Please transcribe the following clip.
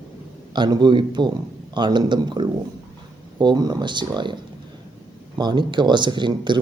அனுபவிப்போம், ஆனந்தம் கொள்வோம். ஓம் நம சிவாய. மாணிக்க வாசகரின்.